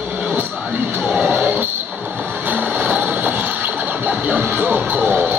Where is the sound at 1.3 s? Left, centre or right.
Right.